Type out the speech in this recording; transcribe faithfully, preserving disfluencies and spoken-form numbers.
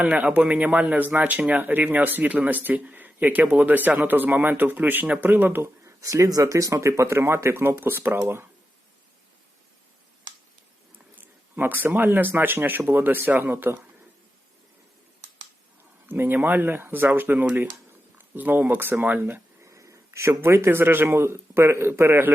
Або мінімальне значення рівня освітленості, яке було досягнуто з моменту включення приладу, слід затиснути і потримати кнопку справа. Максимальне значення, що було досягнуто. Мінімальне завжди нулі. Знову максимальне. Щоб вийти з режиму перегляду,